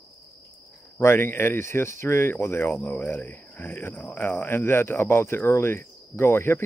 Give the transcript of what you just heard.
Writing Eddie's history. Well, they all know Eddie, you know, and that about the early Goa hippie.